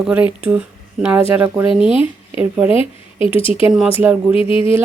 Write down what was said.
করে একটু নাড়াচাড়া করে নিয়ে এরপরে একটু চিকেন মশলার গুঁড়ি দিয়ে দিলাম।